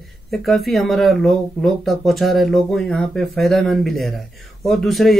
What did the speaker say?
ये काफ़ी हमारा लोग तक पहुंचा रहा है, लोगों यहाँ पे फ़ायदेमंद भी ले रहा है। और दूसरे।